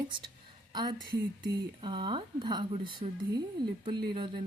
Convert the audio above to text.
Next ಅತಿಥಿ, ಆ ಧಾ ಗುಡಿಸು ಧಿ, ಲಿಪ್ಪಲ್ಲಿ ಇರೋದ್ರಿಂದ.